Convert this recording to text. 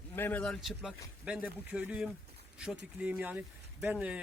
Mehmet Ali Çıplak, ben de bu köylüyüm, Şotikliyim yani. Ben